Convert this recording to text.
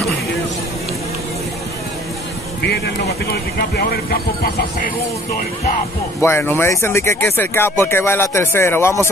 Viene el novatico de Ticapri, ahora el capo pasa segundo, el capo. Bueno, me dicen de que es el capo el que va en la tercera. Vamos.